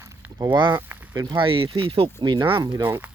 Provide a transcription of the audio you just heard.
เพราะว่าเป็นไผ่ซี่สุกมีน้ำพี่น้อง